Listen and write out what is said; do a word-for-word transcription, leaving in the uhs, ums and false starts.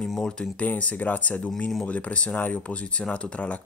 Molto intense grazie ad un minimo depressionario posizionato tra la